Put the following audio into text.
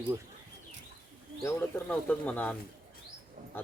गोष्ट. एवढं तर नव्हतंच म्हणा.